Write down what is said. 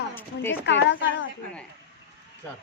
म्हणजे काळा काळा वाटलं. नाही.